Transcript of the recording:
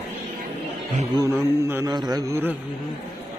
Raghunandana Raghu Raghu.